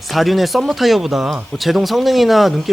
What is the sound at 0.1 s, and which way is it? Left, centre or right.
Speech, centre.